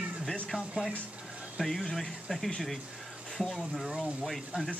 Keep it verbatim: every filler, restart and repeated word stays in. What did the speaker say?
This complex, they usually they usually fall under their own weight, and this.